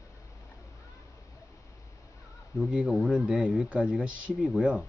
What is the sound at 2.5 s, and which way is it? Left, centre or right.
Speech, centre.